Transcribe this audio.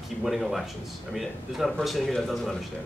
Keep winning elections. I mean, there's not a person here that doesn't understand.